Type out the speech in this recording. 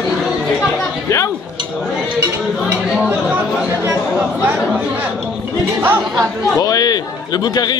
Miaou. Bon, et le Boukhari.